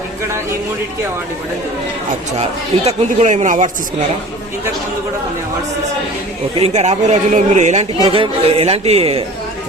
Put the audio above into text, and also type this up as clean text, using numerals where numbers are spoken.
ఇక్కడ ఈ మూడింటికి అవార్డు ఇవ్వడం జరిగింది. అచ్చా, ఇంతకుముందు కూడా ఏమైనా అవార్డ్స్ తీసుకున్నారా? ఇంతకు ముందు కూడా కొన్ని అవార్డ్స్ తీసుకున్నాను. ఓకే, ఇంకా రాబోయే రోజుల్లో మీరు ఎలాంటి ప్రోగ్రామ్, ఎలాంటి